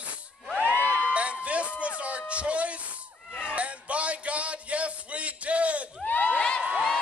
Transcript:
And this was our choice, and by God, yes, we did.